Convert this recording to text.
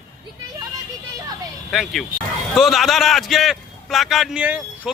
দিতেই হবে, দিতেই হবে। Thank you. তো দাদারা আজকে প্লাকার্ড নিয়ে।